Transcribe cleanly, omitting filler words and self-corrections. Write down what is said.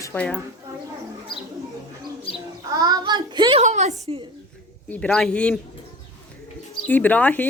Bayağı. Aa bak köy havası. İbrahim. İbrahim.